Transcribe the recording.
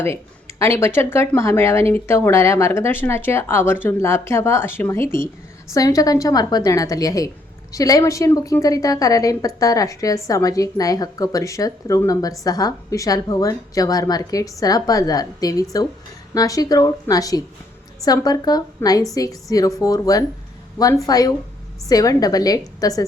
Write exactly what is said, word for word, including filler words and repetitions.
आणि बचत गट महामेळाव्यानिमित्त होणाऱ्या मार्गदर्शनाचे आवर्जून लाभ घ्यावा, अशी माहिती संयोजकांच्या मार्फत देण्यात आली आहे. शिलाई मशीन बुकिंगकरिता कार्यालयीन पत्ता: राष्ट्रीय सामाजिक न्याय हक्क परिषद, रूम नंबर सहा, विशाल भवन, जवाहर मार्केट, सराफ बाजार, देवी चौक, नाशिक रोड, नाशिक. संपर्क nine six zero four one one five seven double eight तसेच.